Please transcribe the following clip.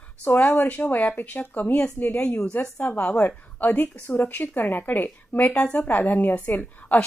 16 वर्ष वयापेक्षा कमी असलेल्या युजर्सचा वावर अधिक सुरक्षित करण्याकडे मेटाचं प्राधान्य असेल.